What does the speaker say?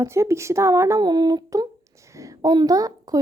Bir kişi daha vardı ama onu unuttum. Onu da